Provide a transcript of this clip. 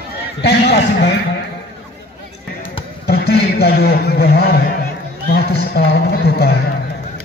Time Qasim भाई प्रति का जो व्यवहार है बहुत ही सकारात्मक होता है।